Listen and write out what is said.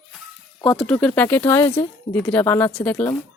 কতটুকুর packet হয়, ওই যে দিদিরা বানাচ্ছে দেখলাম।